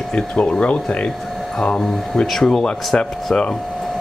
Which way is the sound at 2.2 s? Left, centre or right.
Centre.